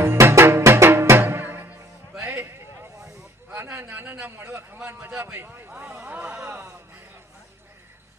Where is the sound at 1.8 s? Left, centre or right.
Right.